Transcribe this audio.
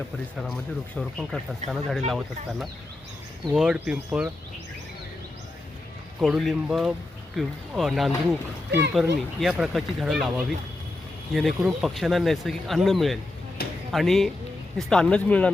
परिसरामध्ये वृक्षारोपण करत असताना, झाडे लावत असताना वड, पिंपळ, कडुलिंब, नांदरूक, पिंपरणी या प्रकारची झाडं लावावीत, जेणेकरून पक्ष्यांना नैसर्गिक अन्न मिळेल आणि नुसतं अन्नच मिळणार.